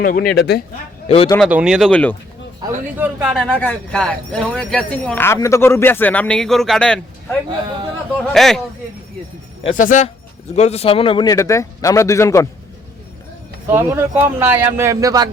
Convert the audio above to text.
হইব নি এটাতে? এ হইতো না তো, উনি তো কইলো। উনি গরু কাটে না, খায় গেছি। আপনি তো গরু বেচেন, আপনি কি গরু কাটেন? এই এ চাচা, গরু তো 6 মণ হইব নি এটাতে? আমরা দুইজন কোন? 6 মণের কম নাই, আপনি এমনি বাগ।